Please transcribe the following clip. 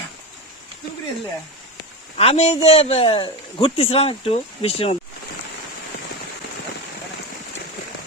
তুমি কি? আমি যে ঘুরতেছিলাম একটু বৃষ্টির মধ্যে।